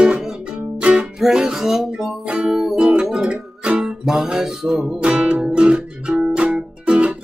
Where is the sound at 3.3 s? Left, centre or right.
Right.